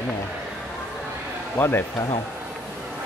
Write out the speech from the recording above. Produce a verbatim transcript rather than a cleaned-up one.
Quá đẹp phải không?